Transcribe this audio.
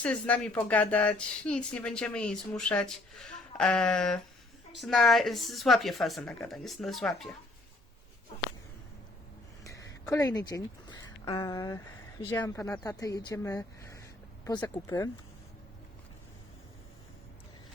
Chce z nami pogadać, nic, nie będziemy jej zmuszać. Złapie fazę na gadanie, złapie. Kolejny dzień. Wzięłam pana tatę, jedziemy po zakupy.